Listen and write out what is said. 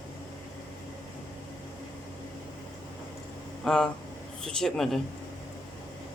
Aa, su çekmedi.